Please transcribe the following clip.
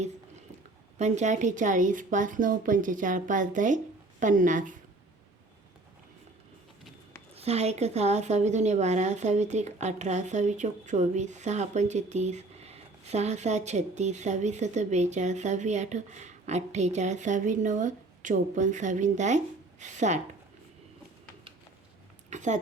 पंचे आठे 40, 5 9 45, 5 10 50. 6 1 6, 6 दुने 12, 6 त्रिक 18, 6 चौक 24, 6 पंचे 30, 6 7 36, 6 सत 42, 6 8 48, 6 9 54, 6 10 60. 7.